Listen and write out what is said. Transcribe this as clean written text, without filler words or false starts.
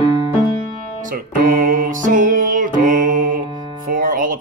So do, sol, do for all of